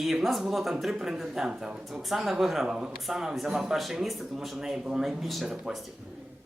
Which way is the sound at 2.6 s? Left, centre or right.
Centre.